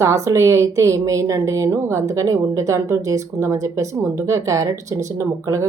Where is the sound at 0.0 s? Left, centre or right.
Right.